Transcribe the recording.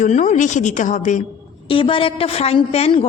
জন্য রেখে দিতে হবে। এবার একটা ফ্রাইং প্যান।